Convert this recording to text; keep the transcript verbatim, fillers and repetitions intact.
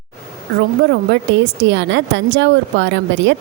ரொம்ப ரொம்ப டேஸ்டியான தஞ்சாவூர் பாரம்பரிய.